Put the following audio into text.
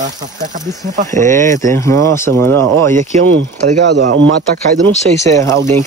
Só fica a cabecinha pra fora. É, tem. Nossa, mano, ó, e aqui é um, tá ligado? Ó, um mata caído, não sei se é alguém.